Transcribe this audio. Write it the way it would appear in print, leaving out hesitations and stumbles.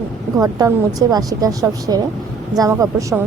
ঘরটার মুছে বাসি কাজ সব সেরে জামা কাপড় সমস্ত।